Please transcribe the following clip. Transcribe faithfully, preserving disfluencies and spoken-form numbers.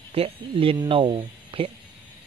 គិលានោភ